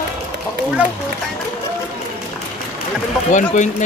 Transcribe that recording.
Bakulaw, puta. Ang laking bakulaw. 1.9.